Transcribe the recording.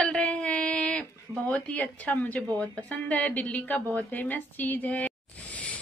चल रहे हैं, बहुत ही अच्छा, मुझे बहुत पसंद है। दिल्ली का बहुत फेमस चीज़ है।